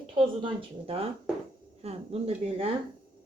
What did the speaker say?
Tozudan kimi də. Hə, bunu da belə.